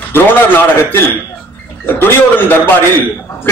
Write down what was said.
துரோணர் நாடகத்தில் துரியோதன் தர்பாரில்.